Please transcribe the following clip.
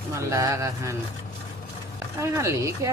Ma laaga sãn leek.